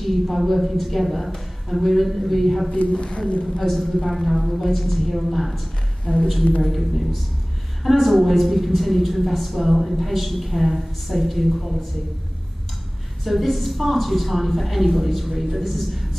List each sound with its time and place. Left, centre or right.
0.0 s a woman's voice: centre
2.9 s speech: left
3.5 s a woman's voice: centre
13.2 s a woman's voice: centre